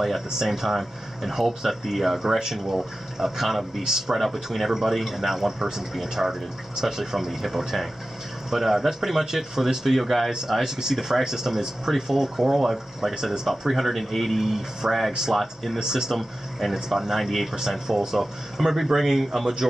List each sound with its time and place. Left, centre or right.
0.4 s speech: centre
10.0 s speech: centre
10.6 s speech: centre
14.4 s speech: centre
15.8 s speech: centre
16.2 s speech: centre
17.6 s speech: centre